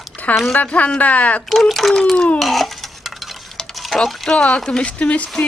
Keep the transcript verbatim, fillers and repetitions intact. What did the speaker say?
ঠান্ডা ঠান্ডা কুলকুল, টক টক, মিষ্টি মিষ্টি।